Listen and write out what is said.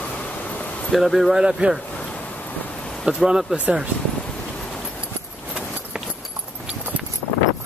It's gonna be right up here. Let's run up the stairs.